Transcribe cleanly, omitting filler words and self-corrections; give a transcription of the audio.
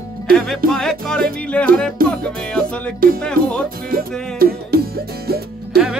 ایویں پائے کالے نیلے ہرے بھگویں، اصل کتے ہور پھردے۔ ایویں۔